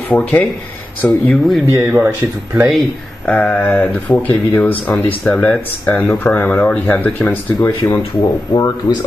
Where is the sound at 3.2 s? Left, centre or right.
Centre.